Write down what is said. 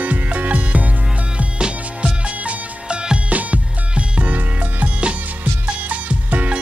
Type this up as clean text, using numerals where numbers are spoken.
(no speech)